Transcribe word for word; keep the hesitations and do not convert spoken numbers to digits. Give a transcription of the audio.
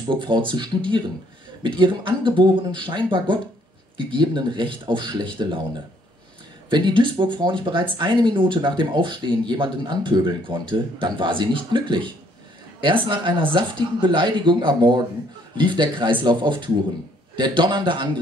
Duisburg-Frau zu studieren, mit ihrem angeborenen, scheinbar gottgegebenen Recht auf schlechte Laune. Wenn die Duisburg-Frau nicht bereits eine Minute nach dem Aufstehen jemanden anpöbeln konnte, dann war sie nicht glücklich. Erst nach einer saftigen Beleidigung am Morgen lief der Kreislauf auf Touren. Der donnernde Angriff.